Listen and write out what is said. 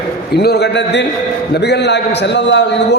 இன்னொரு கட்டத்தில் நபிகள் நாயகம் ஸல்லல்லாஹு இது.